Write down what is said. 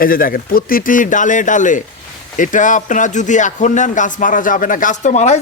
এই যে দেখেন প্রতিটি ডালে ডালে, এটা আপনারা যদি এখন নেন গাছ মারা যাবে না, গাছ তো মারাই।